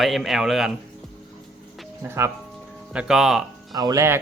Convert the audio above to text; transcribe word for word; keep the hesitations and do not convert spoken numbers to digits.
มลลิตรแล้วกัน นะครับ แล้วก็เอาแร่